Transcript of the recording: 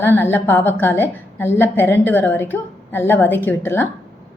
நல்லா பாவக்காயில் நல்லா பிறண்டு வர வரைக்கும் நல்லா வதக்கி விட்டுடலாம்.